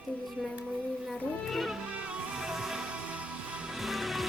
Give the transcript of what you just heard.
Візьмемо її на руки.